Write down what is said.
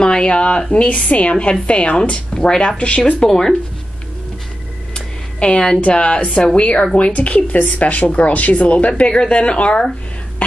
My niece Sam had found right after she was born. And so we are going to keep this special girl. She's a little bit bigger than our